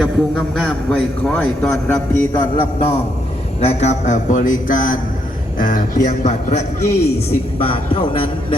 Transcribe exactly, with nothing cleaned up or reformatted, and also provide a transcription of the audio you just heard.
ผู้งามๆไว้คอยต้อนรับพี่ต้อนรับน้องนะครับเอ่อบริการเอ่อเพียงบัตรละ ยี่สิบ บาทเท่านั้น.